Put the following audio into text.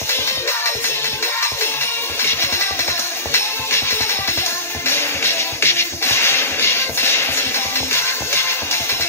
(no speech)